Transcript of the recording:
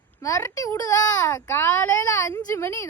மிரட்டி விடுதா. காலையில 5 மணி.